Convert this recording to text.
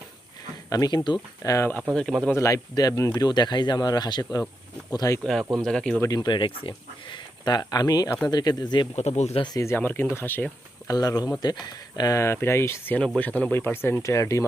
আমি কিন্তু আপনাদেরকে মাঝে মাঝে লাইভ ভিডিও দেখাই যে আমার হাঁসে কোথায় কোন জায়গা কীভাবে ডিম পেড়ে রাখছি। তা আমি আপনাদেরকে যে কথা বলতে চাচ্ছি যে আমার কিন্তু হাঁসে আল্লাহর রহমতে প্রায় 96-97% ডিম।